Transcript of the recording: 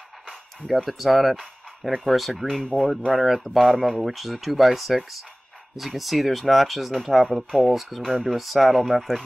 Got the on it, and of course a green board runner at the bottom of it, which is a 2x6. As you can see, there's notches in the top of the poles because we're going to do a saddle method.